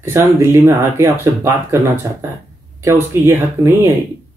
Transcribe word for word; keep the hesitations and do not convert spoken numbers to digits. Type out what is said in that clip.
किसान दिल्ली में आके आपसे बात करना चाहता है, क्या उसकी ये हक नहीं है?